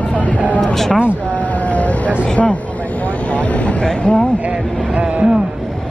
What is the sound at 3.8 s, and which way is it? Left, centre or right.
Speech, left.